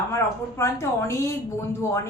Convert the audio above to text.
আমার অপর প্রান্তে অনেক বন্ধু, অনেক।